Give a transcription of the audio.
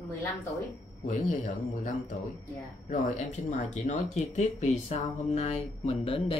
15 tuổi. Nguyễn Thị Hận 15 tuổi. Dạ. Rồi em xin mời chị nói chi tiết vì sao hôm nay mình đến đây.